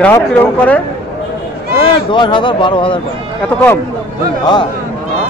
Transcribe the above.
গ্রাহক কিরকম করে? 10,000 12,000 করে। এত কম? হ্যাঁ।